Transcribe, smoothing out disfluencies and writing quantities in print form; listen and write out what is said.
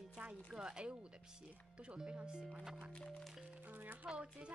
加一个 A5的皮，都是我非常喜欢的款。然后接下。